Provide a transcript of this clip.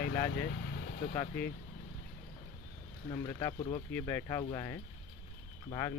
इलाज है। तो काफ़ी नम्रतापूर्वक ये बैठा हुआ है, भाग।